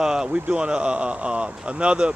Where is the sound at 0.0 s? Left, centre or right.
Centre.